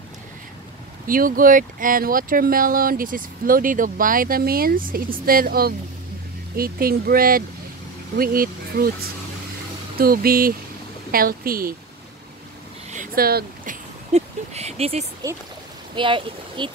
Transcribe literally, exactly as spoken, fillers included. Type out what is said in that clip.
Yogurt and watermelon. This is loaded of vitamins. Instead of eating bread, we eat fruits to be healthy. So this is it. We are eating.